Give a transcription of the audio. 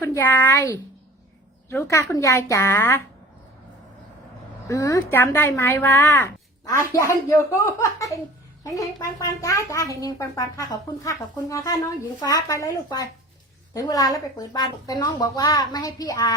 คุณยาย รู้ค่ะคุณยายจ๋า เออจำได้ไหมว่าตายังอยู่ เฮงเฮงปังปังจ้าจ้าเฮงเฮงปังปังค่ะขอบคุณค่ะขอบคุณค่ะค่ะน้องหญิงฟ้าไปเลยลูกไป ถึงเวลาแล้วไปเปิดบ้านแต่น้องบอกว่าไม่ให้พี่อ่าน